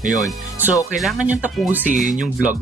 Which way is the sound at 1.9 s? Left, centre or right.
Right.